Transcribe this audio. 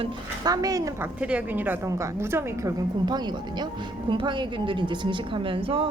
땀에 있는 박테리아균이라던가 무좀이 결국엔 곰팡이거든요. 곰팡이균들이 이제 증식하면서.